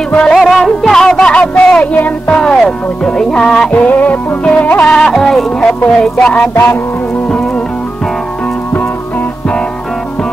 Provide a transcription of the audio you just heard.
Bơlê răng chă wă kơ iĕm tơ, kŭ jơ̆ inh ha ê, pŭ gê ha ơi, inh hơpơi chă đăm.